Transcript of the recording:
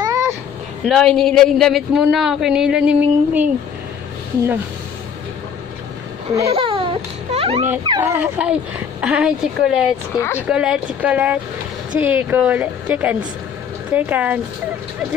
Lo, hinila yung damit mo na. Kinila ni Mingming. Lo. Kulit. Kulit. Ay, ay, Chicolet, Chicolet, Chicolet, Chicolet, chickens, chickens.